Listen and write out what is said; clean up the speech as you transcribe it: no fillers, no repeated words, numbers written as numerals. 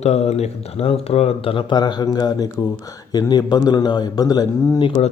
నీకు ధనపరంగా నీకు ఎన్ని ఇబ్బందులు ఉన్నా ఆ ఇబ్బందులు అన్నీ కూడా.